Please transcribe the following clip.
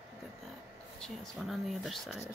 Look at that. She has one on the other side.